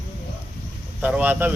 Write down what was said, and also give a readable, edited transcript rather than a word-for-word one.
తర్వాత.